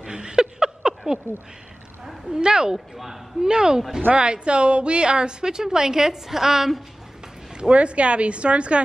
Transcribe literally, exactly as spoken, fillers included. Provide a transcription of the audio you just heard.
No. No. No. All right, so we are switching blankets. Um, where's Gabby? Storm's got